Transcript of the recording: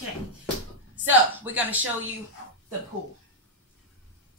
Okay, so we're going to show you the pool.